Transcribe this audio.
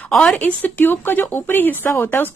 और इस ट्यूब का जो ऊपरी हिस्सा होता है उसको